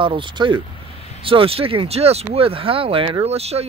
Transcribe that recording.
Models too. So sticking just with Highlander, let's show you.